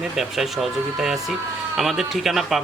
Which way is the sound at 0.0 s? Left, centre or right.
Centre.